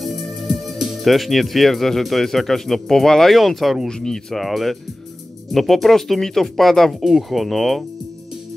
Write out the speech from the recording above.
Też nie twierdzę, że to jest jakaś no powalająca różnica, ale no po prostu mi to wpada w ucho, no.